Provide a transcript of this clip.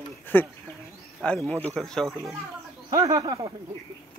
ଆରେ ମୋ ଦୁଃଖର ଶখ।